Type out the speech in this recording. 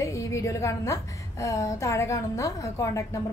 ഈ വീഡിയോയിൽ കാണുന്ന താഴെ കാണുന്ന കോൺടാക്ട് നമ്പർ.